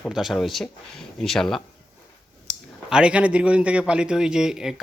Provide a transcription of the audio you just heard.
প্রত্যাশা রয়েছে ইনশাল্লাহ। আর এখানে দীর্ঘদিন থেকে পালিত এই যে।